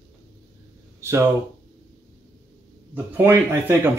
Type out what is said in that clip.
So the point I think I'm